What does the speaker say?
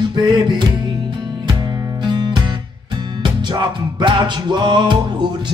Baby, talking about you all over.